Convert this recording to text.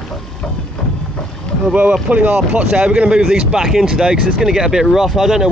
Well, we're pulling our pots out. We're going to move these back in today because it's going to get a bit rough. I don't know